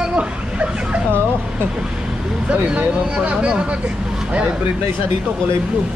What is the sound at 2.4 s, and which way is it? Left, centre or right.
Speech, right.